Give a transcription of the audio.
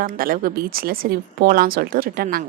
அந்த அளவுக்கு பீச்சில். சரி போகலான்னு சொல்லிட்டு ரிட்டன் நாங்கள்.